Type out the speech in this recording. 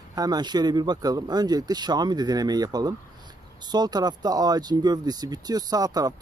Hemen şöyle bir bakalım. Öncelikle Xiaomi'de denemeyi yapalım. Sol tarafta ağacın gövdesi bitiyor. Sağ tarafta